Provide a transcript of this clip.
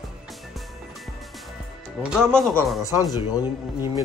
野沢雅子さんが34人目。